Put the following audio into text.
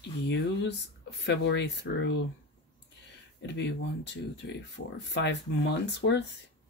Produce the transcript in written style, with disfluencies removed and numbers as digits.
use February through, it'd be 1, 2, 3, 4, 5 months worth.